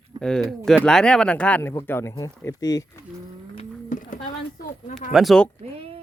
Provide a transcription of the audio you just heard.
เออเกิดหลายแท้วันอังคารนี่พวกเจ้านี่ FC ต่อไปวันศุกร์นะคะ วันศุกร์ เว้